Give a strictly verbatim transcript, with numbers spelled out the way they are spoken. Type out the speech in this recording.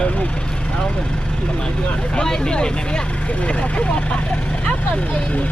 ลูกเอาเนี่ย ประมาณสามสี่เซนได้ไหม เอาเกิดไอ้